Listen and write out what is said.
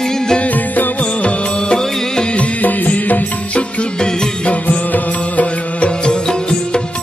गवाई, सुख भी गवाया।